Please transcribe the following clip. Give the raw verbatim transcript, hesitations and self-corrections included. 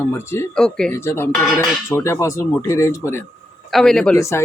नंबरची. ओके. याच्यात आमच्याकडे छोट्यापासून मोठी रेंज पर्यंत अवेलेबल. ती.